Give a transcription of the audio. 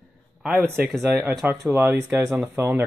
I would say, because I talked to a lot of these guys on the phone, they're